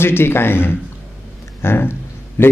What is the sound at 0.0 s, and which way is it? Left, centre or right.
A man's voice, left.